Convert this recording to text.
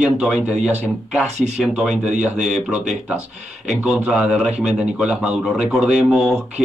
120 días, en casi 120 días de protestas en contra del régimen de Nicolás Maduro. Recordemos que